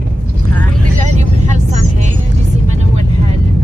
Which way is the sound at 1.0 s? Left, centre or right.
Right.